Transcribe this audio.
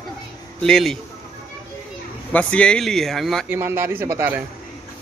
ले ली, बस यही ली है, हम ईमानदारी से बता रहे हैं।